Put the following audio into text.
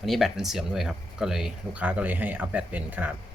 ตอนนี้แบตมันเสื่อมด้วยครับ ก็เลยลูกค้าก็เลยให้อัพแบตเป็นขนาด